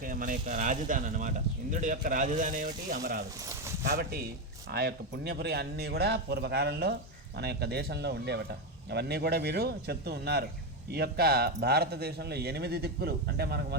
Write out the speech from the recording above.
మన యొక్క రాజధాని అన్నమాట. ఇంద్రుడి యొక్క రాజధాని ఏమిటి? అమరావతి. కాబట్టి ఆ యొక్క పుణ్యపురి అన్నీ కూడా పూర్వకాలంలో మన యొక్క దేశంలో ఉండేవట. అవన్నీ కూడా వీరు చెప్తూ ఉన్నారు. ఈ యొక్క భారతదేశంలో 8 దిక్కులు అంటే మనకు.